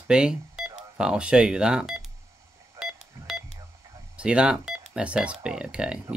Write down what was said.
But I'll show you that. See that? SSB, okay.